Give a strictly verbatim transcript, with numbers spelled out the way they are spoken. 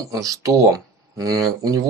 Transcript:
Что у него.